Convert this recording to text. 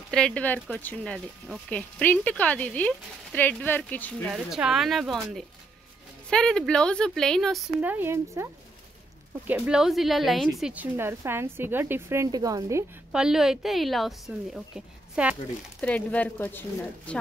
Thread work వచ్చిండది. Okay, print కాదు ఇది, thread work ఇచ్చిండారు. చాలా బాగుంది సార్. ఇది బ్లౌజ్ ప్లెయిన్ వస్తుందా ఏం sir? Okay, blouse ఇలా లైన్స్ ఇచ్చిండారు, ఫ్యాన్సీగా డిఫరెంట్గా ఉంది. పళ్ళు అయితే ఇలా వస్తుంది. Okay, thread work వచ్చిండారు.